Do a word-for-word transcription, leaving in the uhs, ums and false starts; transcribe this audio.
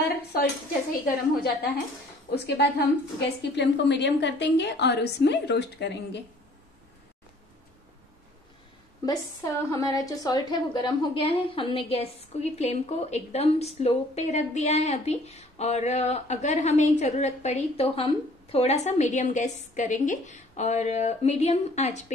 Salt जैसे ही गर्म हो जाता है उसके बाद हम गैस की फ्लेम को मीडियम कर देंगे और उसमें रोस्ट करेंगे। बस हमारा जो सॉल्ट है वो गर्म हो गया है। हमने गैस की फ्लेम को एकदम स्लो पे रख दिया है अभी, और अगर हमें ज़रूरत पड़ी तो हम थोड़ा सा मीडियम गैस करेंगे और मीडियम आंच पे।